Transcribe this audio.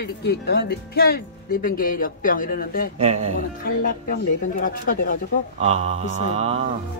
이렇게 PR 내병계 역병 이러는데 이거는 칼라병 내병계가 추가돼가지고 아. 있어요.